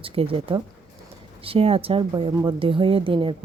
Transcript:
মচকে যেত। সে আচার বয়ামবন্দি হয়ে দিনের।